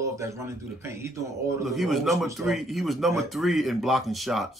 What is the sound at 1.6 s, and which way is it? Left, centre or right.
Speech, centre.